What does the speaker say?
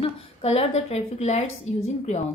ना। Colour the traffic lights using crayon.